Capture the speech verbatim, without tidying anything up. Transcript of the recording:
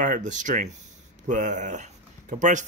The string. Uh, compressed.